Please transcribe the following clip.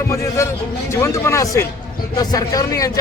मध्ये जर जिवंतपणा असेल तर सरकारने यांच्या.